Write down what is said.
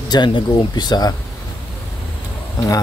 Diyan nag-uumpisa ang